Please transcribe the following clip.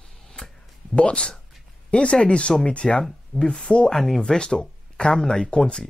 Bɔt insay dis sɔmit ya, bifo an invɛstɔ kam na yu kɔntri,